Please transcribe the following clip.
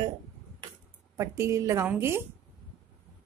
पट्टी लगाऊंगी।